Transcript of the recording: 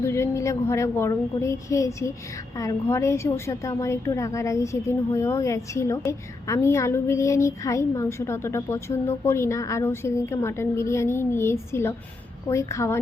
দুজন মিলে ঘরে গরম করেই খেয়েছি। আর ঘরে এসে ওর সাথে আমার একটু রাগারাগি সেদিন হয়েও গেছিলো। আমি আলু বিরিয়ানি খাই, মাংসটা অতটা পছন্দ করি না। আর ও সেদিনকে মাটন বিরিয়ানি নিয়ে এসেছিলো। ওই খাওয়া।